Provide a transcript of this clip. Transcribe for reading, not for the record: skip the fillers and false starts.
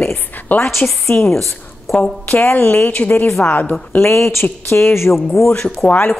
Laticínios, qualquer leite derivado, leite, queijo, iogurte, coalho.